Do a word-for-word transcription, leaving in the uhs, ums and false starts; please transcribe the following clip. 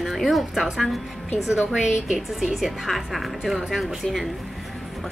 因为我早上平时都会给自己一些 task 啊，就好像我今天。